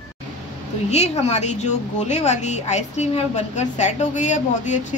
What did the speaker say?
तो ये हमारी जो गोले वाली आइसक्रीम है वो बनकर सेट हो गई है। बहुत ही अच्छी।